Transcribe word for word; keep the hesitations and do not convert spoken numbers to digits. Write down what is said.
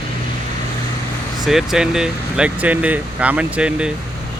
Share చేయండి, like చేయండి, comment చేయండి.